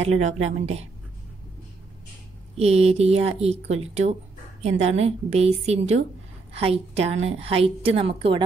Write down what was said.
പാരലലോഗ്രാമിന്റെ area equal to എന്താണ്? Base into height ആണ്. Height നമുക്കിവിടെ